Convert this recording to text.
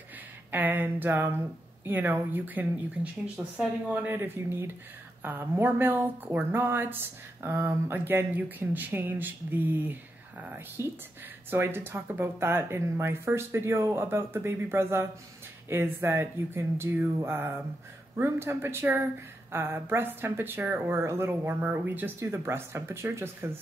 And you know, you can change the setting on it if you need more milk or not. Again, you can change the heat. So I did talk about that in my first video about the Baby Brezza, is that you can do room temperature, breast temperature, or a little warmer. We just do the breast temperature just because